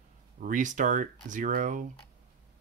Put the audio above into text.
Restart 0.